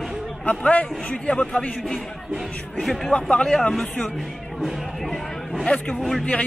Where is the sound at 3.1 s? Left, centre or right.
Centre.